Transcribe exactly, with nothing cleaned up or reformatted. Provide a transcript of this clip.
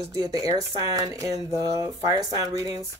Just did the air sign and the fire sign readings.